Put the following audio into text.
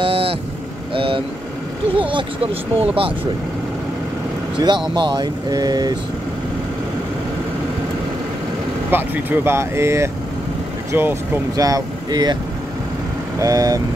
There. Does look like it's got a smaller battery. See, that on mine is battery to about here, exhaust comes out here.